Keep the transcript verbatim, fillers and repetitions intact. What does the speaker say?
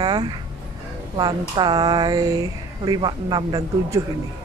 Lantai lima, enam, dan tujuh ini.